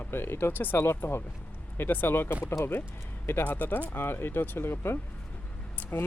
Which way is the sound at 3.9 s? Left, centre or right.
Left.